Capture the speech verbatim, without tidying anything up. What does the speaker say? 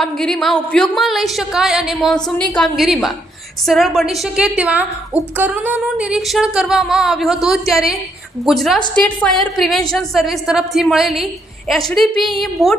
કામગીરીમાં ઉપયોગમાં લઈ શકાય અને મોસમની કામગીરીમાં સરળ બની શકે તેવા ઉપકરણોનું નિરીક્ષણ કરવામાં આવ્યું હતું. ત્યારે Gujarat state fire prevention service તરફથી મળેલી એચડીપીઈ બોટ.